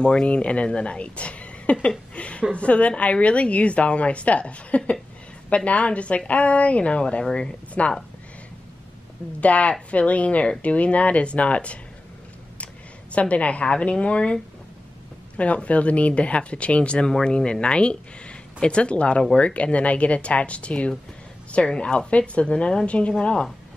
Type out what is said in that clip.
Morning and in the night. So then I really used all my stuff. But now I'm just like, you know, whatever. It's not that feeling or doing that is not something I have anymore. I don't feel the need to have to change them morning and night. It's a lot of work, and then I get attached to certain outfits, so then I don't change them at all.